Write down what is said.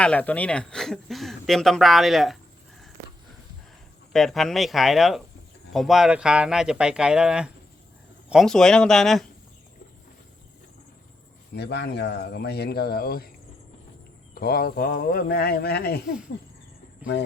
แหละตัวนี้เนี่ย เต็มตำราเลยแหละ8,000ไม่ขายแล้ว ผมว่าราคาน่าจะไปไกลแล้วนะ ของสวยนะคุณตานะ ในบ้านก็ไม่เห็นก็โอ้ย ขอโอ้ยไม่ให้ไม่ให้ ไม่